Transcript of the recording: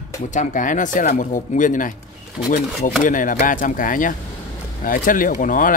100 cái nó sẽ là một hộp nguyên như này. Một hộp nguyên này là 300 cái nhá. Đấy, chất liệu của nó.